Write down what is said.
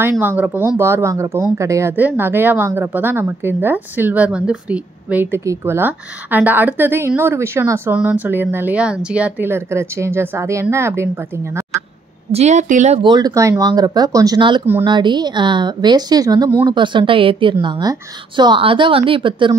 Coin வாங்குறப்பவும் பார் வாங்குறப்பவும் கிடையாது. நகையாக வாங்குறப்ப தான் நமக்கு இந்த சில்வர் வந்து ஃப்ரீ வெயிட்டுக்கு ஈக்குவலாக. அண்ட் அடுத்தது இன்னொரு விஷயம் நான் சொல்லணும்னு சொல்லியிருந்தேன் இல்லையா, ஜிஆர்டியில் இருக்கிற சேஞ்சஸ். அது என்ன அப்படின்னு பார்த்தீங்கன்னா, ஜிஆர்டியில் கோல்டு காயின் வாங்குறப்ப கொஞ்ச நாளுக்கு முன்னாடி வேஸ்டேஜ் வந்து 3% ஏற்றிருந்தாங்க. ஸோ அதை வந்து இப்போ திரும்ப